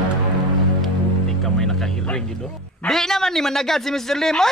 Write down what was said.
Puti ka may nakahiring gid oh. Di naman ni managad si Mr. Lim.